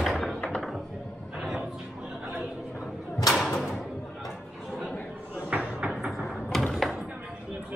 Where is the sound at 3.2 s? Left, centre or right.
Centre.